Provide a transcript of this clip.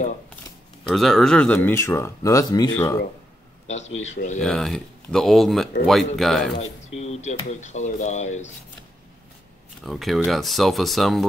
Or is that Urza or is that Mishra? No, that's Mishra. That's Mishra, yeah. Yeah, the old white guy. Like two different colored eyes. Okay, we got self-assembly.